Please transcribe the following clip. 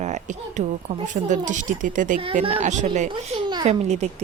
একটু ক্ষমা সুন্দর দৃষ্টিতে দেখবেন। আসলে ফ্যামিলি দেখতে।